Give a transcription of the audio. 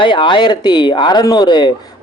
1600.